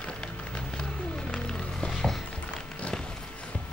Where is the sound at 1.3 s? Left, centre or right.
Centre.